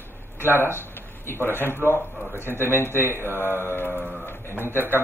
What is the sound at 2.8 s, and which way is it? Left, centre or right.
Speech, left.